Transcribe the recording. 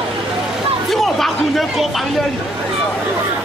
Tí kò bá kun ní kó parí lẹ́yìn.